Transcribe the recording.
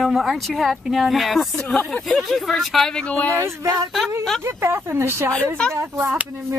Aren't you happy now? Yes. Thank you for driving away. There's Beth. Can we get Beth in the shot? There's Beth laughing at me.